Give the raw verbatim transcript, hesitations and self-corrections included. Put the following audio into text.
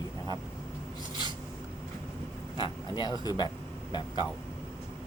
นะครับ อ่ะ อันเนี้ยก็คือแบตแบบเก่า